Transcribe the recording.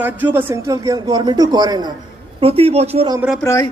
রাজ্য বা সেন্ট্রাল গভর্নমেন্টও করে না। প্রতি বছর আমরা প্রায়